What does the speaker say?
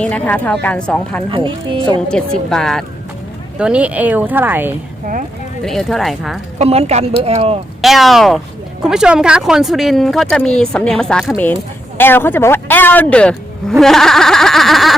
นี่นะคะ เท่ากัน 2,600 ส่ง 70 บาท ตัวนี้เอวเท่าไหร่ ฮะ ตัวนี้เอวเท่าไหร่คะ ก็เหมือนกันเบอร์ L L คุณผู้ชมคะ คนสุรินทร์เขาจะมีสำเนียงภาษาเขมร L เขาจะบอกว่า L เดอ